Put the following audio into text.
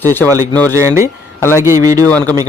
చేసే వాళ్ళు ఇగ్నోర్ చేయండి. అలాగే ఈ వీడియో కనుక మీకు